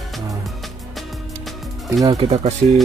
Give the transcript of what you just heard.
Nah, tinggal kita kasih